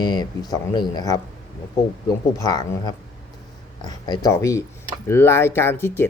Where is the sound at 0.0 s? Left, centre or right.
Centre.